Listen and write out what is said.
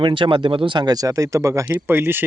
कमेंटच्या माध्यमातून सांगायचं. आता इथं बघा, ही पहिली.